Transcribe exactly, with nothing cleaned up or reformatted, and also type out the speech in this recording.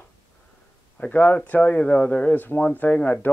I gotta tell you though, there is one thing I don't.